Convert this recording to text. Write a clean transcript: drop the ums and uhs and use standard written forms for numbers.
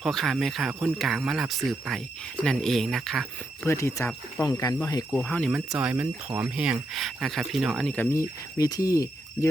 พ่อค้าแม่ค้าคนกลางมารับซื้อไปนั่นเองนะคะ เพื่อที่จะป้องกันบ่ให้กบเฮานี่มันจ่อยมันผอมแฮงนะคะ พี่น้อง อันนี้ก็มีวิธีเย